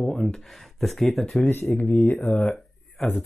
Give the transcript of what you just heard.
Und das geht natürlich irgendwie, also.